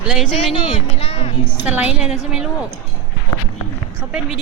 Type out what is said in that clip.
เลยใช่ไหมนี่ สไลด์เลยนะใช่ไหมลูก เขาเป็นวิดี